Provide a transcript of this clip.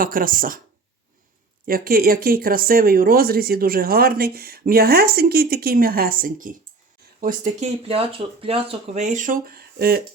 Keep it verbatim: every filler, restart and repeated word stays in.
Краса. Який, який красивий у розрізі, дуже гарний. М'ягесенький такий м'ягесенький. Ось такий пляцок вийшов.